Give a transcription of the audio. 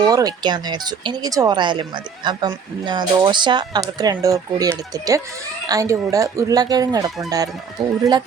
ചോറ് വെക്കാമെന്ന് വിചാരിച്ചു. എനിക്ക് ചോറായാലും മതി. അപ്പം ദോശ അവർക്ക് രണ്ടുപേർക്കും കൂടി എടുത്തിട്ട് അതിന്റെ കൂടെ ഉരുളക്കിഴങ്ങ് കിടപ്പുണ്ടായിരുന്നു. അപ്പോൾ.